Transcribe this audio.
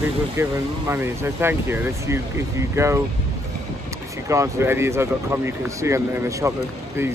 People have given money, so thank you. And if you go onto eddieizzard.com, you can see in the shop that